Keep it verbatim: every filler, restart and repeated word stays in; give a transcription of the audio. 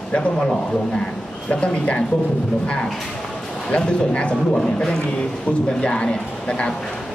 แล้วก็มาหล่อโรงงาน แล้วก็มีการควบคุมคุณภาพ แล้วในส่วนงานสำรวจเนี่ยก็จะมีคุณสุกัญญาเนี่ยนะครับ